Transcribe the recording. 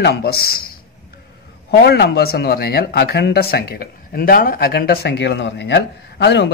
Numbers. Whole numbers എന്ന് പറഞ്ഞു കഴിഞ്ഞാൽ അഖണ്ഡ സംഖ്യകൾ. എന്താണ് അഖണ്ഡ സംഖ്യകൾ എന്ന് പറഞ്ഞു കഴിഞ്ഞാൽ, അതിനു മുമ്പ്